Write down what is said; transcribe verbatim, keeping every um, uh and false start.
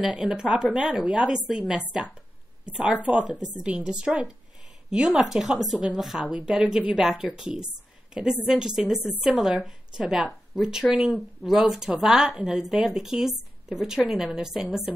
In, a, in the proper manner. We obviously messed up. It's our fault that this is being destroyed. You maftechot mesurim lecha. We better give you back your keys. Okay, this is interesting. This is similar to about returning Rov Tova, and they have the keys, they're returning them, and they're saying, listen,